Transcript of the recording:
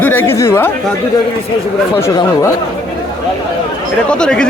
2টা কেজি হইবা? হ্যাঁ, 2টা কেজি 600 গ্রাম। 600 গ্রাম হইবা। এটা কত রে কেজি?